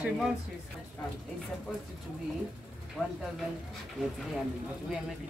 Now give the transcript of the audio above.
It's supposed to be 1,300, but we are making.